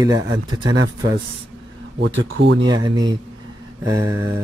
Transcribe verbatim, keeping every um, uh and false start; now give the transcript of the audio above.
أن تتنفس وتكون يعني. آه.